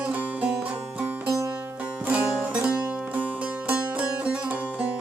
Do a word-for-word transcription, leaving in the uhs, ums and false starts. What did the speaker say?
(no speech)